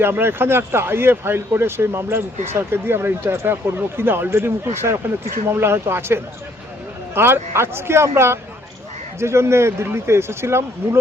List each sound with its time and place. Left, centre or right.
0.0 s speech: right